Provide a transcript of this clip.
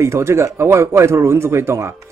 里头这个外头的轮子会动啊。